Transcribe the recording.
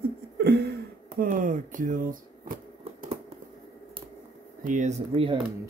Oh, God. He is rehomed.